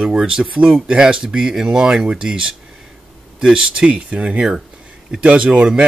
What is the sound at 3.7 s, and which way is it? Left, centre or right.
Speech, right.